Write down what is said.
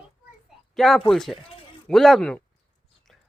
ક્યાં ફૂલ છે? ગુલાબનું.